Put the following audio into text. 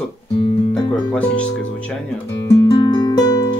Такое классическое звучание.